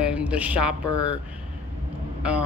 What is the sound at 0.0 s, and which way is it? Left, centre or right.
Speech, centre.